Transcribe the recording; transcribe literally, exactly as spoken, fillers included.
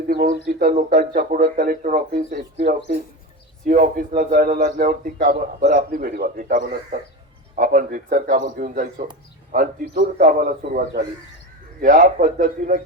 म्हणून तिथं लोकांच्या पुढे collector office, S P office, C ऑफिसला जायला लागल्यावरती कामं, बरं, आपली वेडीवाकडी कामं नसतात, आपण रितसर कामं घेऊन जायचो आणि तिथून कामाला सुरुवात झाली. त्या पद्धतीनं.